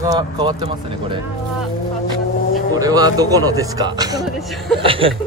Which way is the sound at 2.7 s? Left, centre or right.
Centre.